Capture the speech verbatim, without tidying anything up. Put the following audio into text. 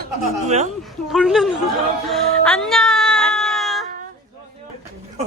누구야? 모르는 사람. 안녕.